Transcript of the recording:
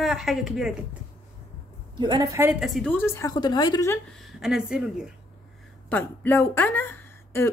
حاجة كبيرة جدا. يبقى أنا في حاله acidosis هاخد الهيدروجين أنزله ال urine. طيب لو أنا.